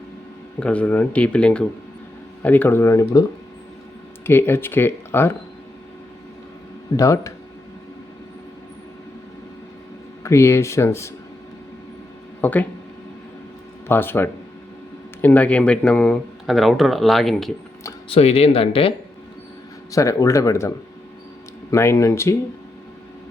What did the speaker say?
ఇక్కడ చూడండి, TP link అది. ఇక్కడ చూడండి, ఇప్పుడు khkr.creations. Okay, password ఇందాక ఏం పెట్టినాము? అది రౌటర్ లాగిన్కి. సో ఇదేంటంటే, సరే ఉల్టా పెడదాం, 9 నుంచి.